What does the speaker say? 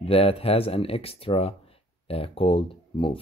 that has an extra called move.